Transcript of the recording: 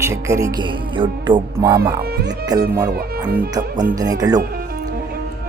ವೀಕ್ಷಕರಿಗೆ ಯೂಟ್ಯೂಬ್ ಮಾಮ ಹುಲಿಕಲ್ ಮಾಡುವ ಅನಂತ ವಂದನೆಗಳು.